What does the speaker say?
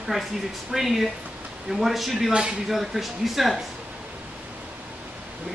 Christ. He's explaining it and what it should be like to these other Christians. He says, let me